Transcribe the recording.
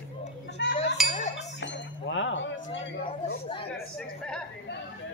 She got six. Wow. You got a six pack?